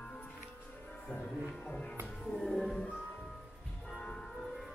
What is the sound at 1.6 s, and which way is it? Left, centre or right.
Music, left.